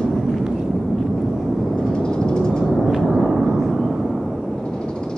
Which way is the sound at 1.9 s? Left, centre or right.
Centre.